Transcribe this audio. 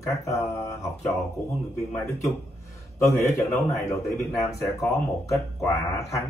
Các học trò của huấn luyện viên Mai Đức Chung. Tôi nghĩ ở trận đấu này đội tuyển Việt Nam sẽ có một kết quả thắng.